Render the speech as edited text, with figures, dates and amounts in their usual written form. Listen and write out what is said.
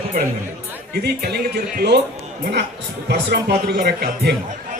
చెప్పబడిందండి. ఇది కళింగ చరిత్రలో మన పరశురామ పాత్రుడు గారి యొక్క అధ్యయనం.